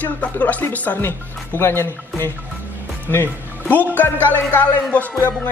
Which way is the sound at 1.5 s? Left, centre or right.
Left.